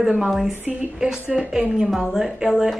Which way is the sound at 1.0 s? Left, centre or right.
Centre.